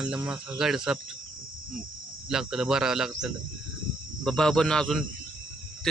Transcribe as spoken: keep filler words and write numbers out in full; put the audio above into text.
म्हणलं मग गाडी साफ लागतं, भरावं लागतं. बाबा अजून.